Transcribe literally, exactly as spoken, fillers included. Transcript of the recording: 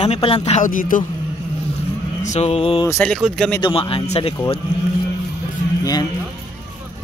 Dami palang tao dito. So, sa likod kami dumaan, sa likod. Yan.